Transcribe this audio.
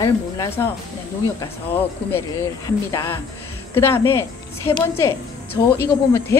몰라서 그냥 농협 가서 구매를 합니다. 그 다음에 세 번째, 저 이거 보면.